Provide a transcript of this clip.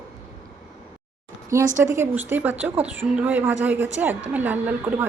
পেঁয়াজটা দেখে বুঝতেই পারছো কত সুন্দরভাবে ভাজা হয়ে গেছে, একদমই লাল লাল করে।